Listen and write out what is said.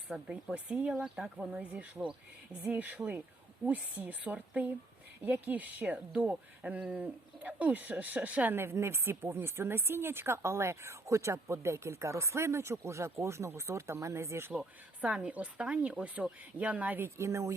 Посіяла, так воно і зійшло. Зійшли усі сорти, які ще до, ну, ще не всі повністю насіннячка, але хоча б по декілька рослиночок уже кожного сорта в мене зійшло. Самі останні, ось я навіть і не